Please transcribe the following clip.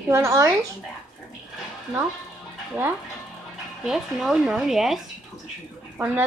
You want orange? No? Yeah? Yes? No, no, yes. Want